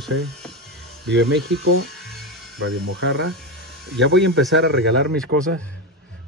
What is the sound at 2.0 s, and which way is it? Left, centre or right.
Music, centre.